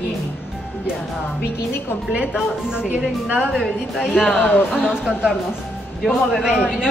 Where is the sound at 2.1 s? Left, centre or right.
Centre.